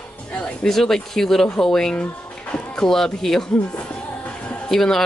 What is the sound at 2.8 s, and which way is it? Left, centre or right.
Speech, centre.